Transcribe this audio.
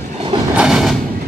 (no speech)